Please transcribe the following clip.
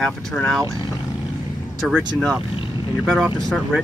Half a turn out to richen up. And you're better off to start rich.